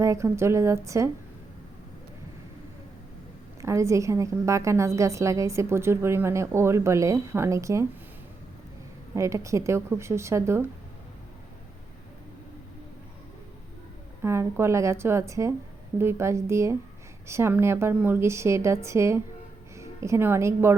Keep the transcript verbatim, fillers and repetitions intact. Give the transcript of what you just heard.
এখন চলে যাচ্ছে। আর যে এখানে বাঁকানাচ গাছ লাগাইছে প্রচুর পরিমাণে, ওল বলে অনেকে, আর এটা খেতেও খুব সুস্বাদু। আর কলা গাছও আছে দুই পাশ দিয়ে, সামনে আবার মুরগির শেড আছে। এখানে অনেক বড়।